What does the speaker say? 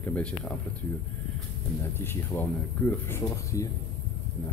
Ik kan beter zeggen apparatuur. En het is hier gewoon keurig verzorgd hier. En